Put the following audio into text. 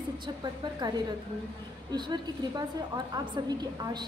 शिक्षक पद पर कार्यरत हूँ। ईश्वर की कृपा से और आप सभी के।